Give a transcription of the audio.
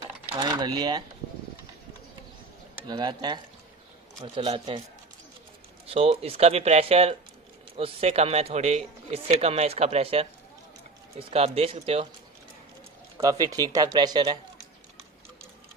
पानी भर लिया है, लगाते हैं और चलाते हैं। इसका भी प्रेशर उससे कम है, थोड़ी इससे कम है इसका प्रेशर। इसका आप देख सकते हो काफ़ी ठीक ठाक प्रेशर है।